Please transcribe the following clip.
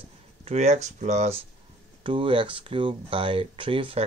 2x plus 2x cube by 3.